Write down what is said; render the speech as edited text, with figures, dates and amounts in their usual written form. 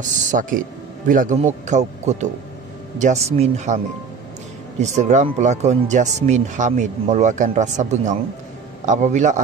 Sakit bila gemuk kau kutu. Jasmin Hamid. Di Instagram, pelakon Jasmin Hamid meluahkan rasa bengang apabila